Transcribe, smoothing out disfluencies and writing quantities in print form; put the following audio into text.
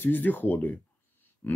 Вездеходы.